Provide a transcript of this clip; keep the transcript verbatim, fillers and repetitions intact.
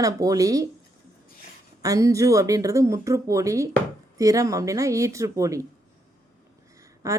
போலி, அஞ்சு அப்படின்றது முற்றுப்போலி, திறம் அப்படின்னா ஈற்றுப்போலி.